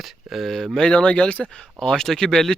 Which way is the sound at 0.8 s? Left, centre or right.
Left.